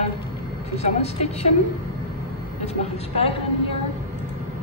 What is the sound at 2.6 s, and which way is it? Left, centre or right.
Speech, centre.